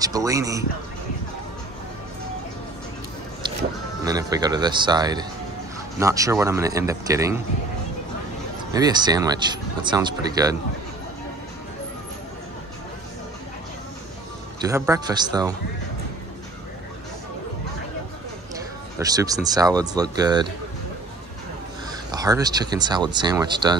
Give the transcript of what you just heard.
Bellini. And then if we go to this side, not sure what I'm gonna end up getting. Maybe a sandwich. That sounds pretty good. Do have breakfast though. Their soups and salads look good. The Harvest Chicken Salad Sandwich does